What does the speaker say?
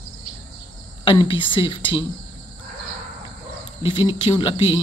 And be safety. Living kiun labi.